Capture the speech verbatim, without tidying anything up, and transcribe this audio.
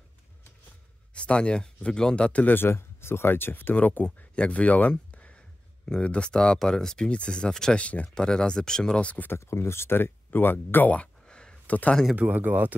Stanie wygląda tyle, że słuchajcie, w tym roku jak wyjąłem, dostała parę z piwnicy za wcześnie, parę razy przymrozków, tak po minus cztery, była goła. Totalnie była goła.